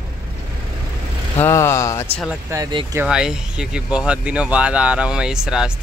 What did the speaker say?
हाँ, अच्छा लगता है देख के भाई, क्योंकि बहुत दिनों बाद आ रहा हूँ मैं इस रास्ते।